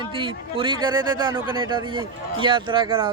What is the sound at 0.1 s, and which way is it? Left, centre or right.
A man's voice, centre.